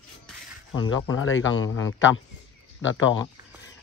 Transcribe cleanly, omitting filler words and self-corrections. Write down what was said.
Hoành gốc của nó đây gần trăm, đã tròn.